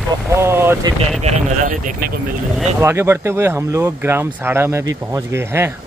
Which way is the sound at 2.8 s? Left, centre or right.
Right.